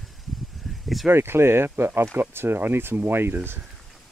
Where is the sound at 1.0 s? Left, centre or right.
Right.